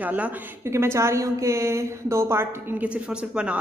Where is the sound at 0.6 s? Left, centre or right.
Right.